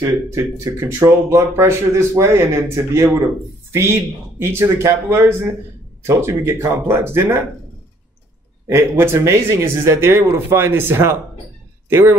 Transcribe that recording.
To control blood pressure this way and then to be able to feed each of the capillaries. And I told you we get complex, didn't I? What's amazing is that they're able to find this out. They were able